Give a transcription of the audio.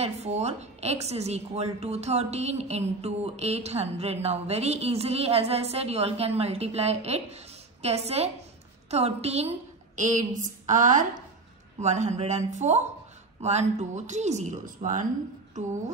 Therefore, x is equal to 13 into 800. Now very easily, as I said, you all can multiply it. Kaise? 13 eights are 104. 1 2 3 zeros. 1 2.